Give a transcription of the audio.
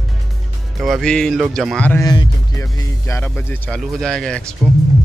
तो अभी इन लोग जमा रहे हैं क्योंकि अभी 11 बजे चालू हो जाएगा एक्सपो।